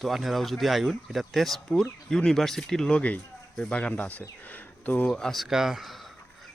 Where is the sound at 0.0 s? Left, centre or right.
Centre; by 5.1 s left.